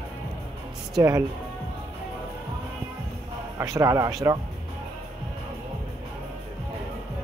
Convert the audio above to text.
تستاهل 10 على 10.